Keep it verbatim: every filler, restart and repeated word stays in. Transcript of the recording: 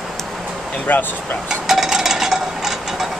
And Brussels sprouts.